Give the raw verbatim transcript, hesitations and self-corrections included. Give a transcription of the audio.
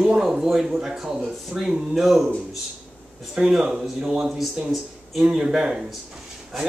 You want to avoid what I call the three no's. The three no's. You don't want these things in your bearings. I